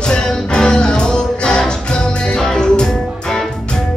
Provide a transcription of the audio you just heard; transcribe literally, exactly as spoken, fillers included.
Temple, I hope that you come and go.